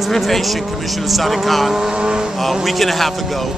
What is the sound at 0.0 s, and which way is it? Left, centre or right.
Speech, centre.